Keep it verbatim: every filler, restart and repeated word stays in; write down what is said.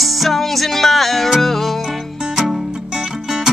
Songs in my room.